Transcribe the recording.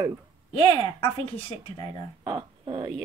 Yeah, I think he's sick today though. Yeah.